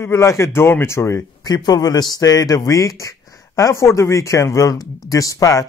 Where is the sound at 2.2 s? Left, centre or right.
Left.